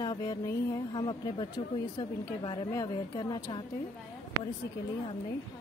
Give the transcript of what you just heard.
Aware नहीं है। हम अपने बच्चों को ये सब इनके बारे में अवेयर करना चाहते हैं और इसी के लिए हमने।